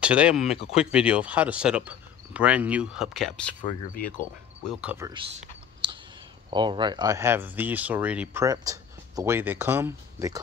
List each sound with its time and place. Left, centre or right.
0.0 s speech: centre
4.6 s speech: centre
5.4 s clicking: centre
6.5 s speech: centre